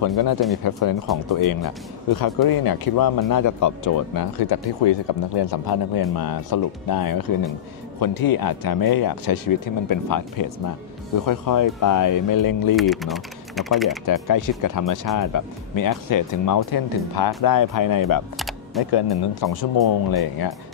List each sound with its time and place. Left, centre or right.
0.0 s speech: left
12.7 s speech: centre
14.0 s speech: left
18.8 s speech: left